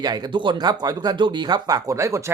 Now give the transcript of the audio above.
ๆกันทุกคนครับ ขอให้ทุกท่านโชคดีครับ ฝากกดไลค์กดแชร์